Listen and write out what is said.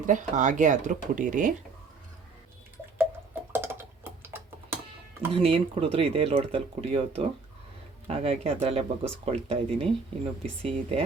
ಹಾಗೆ ಆದರೂ ಕುಡೀರಿ. ನಾನೇನು ಕುಡಿದ್ರು ಇದೇ ಲೋಟದಲ್ಲಿ ಕುಡಿಯೋದು, ಹಾಗಾಗಿ ಅದರಲ್ಲೇ ಬಗ್ಗಿಸ್ಕೊಳ್ತಾ ಇದ್ದೀನಿ. ಇನ್ನು ಬಿಸಿ ಇದೆ.